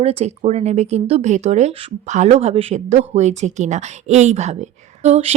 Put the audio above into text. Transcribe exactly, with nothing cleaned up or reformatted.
করে চেক করে নেবে কিন্তু ভেতরে ভালোভাবে সেদ্ধ হয়েছে কিনা এইভাবে। তো।